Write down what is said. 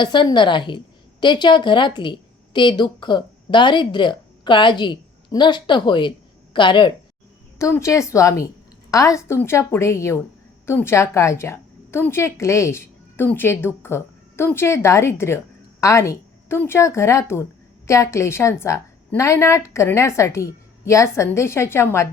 प्रसन्न राहील. त्याच्या घरातली ते दुःख, दारिद्र्य, काळजी नष्ट होईल. कारण तुमचे स्वामी आज तुमच्या पुढे येऊन तुमच्या काळजा, तुमचे क्लेश, तुमचे दुःख, तुमचे दारिद्र्य आणि तुमच्या घरातून त्या क्लेशांचा नायनाट करण्यासाठी या संदेशाच्या माध्यमातून.